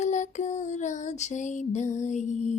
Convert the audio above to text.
రాజైన.